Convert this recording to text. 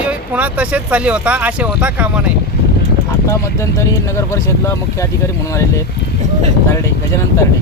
पुन्हा तसेच चाली होता, असे होता कामा नाही. आता मध्यंतरी नगर परिषदला मुख्य अधिकारी म्हणून आलेले आहेत तारडे, गजानन तारडे.